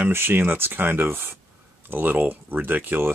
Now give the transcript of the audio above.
Machine, that's kind of a little ridiculous.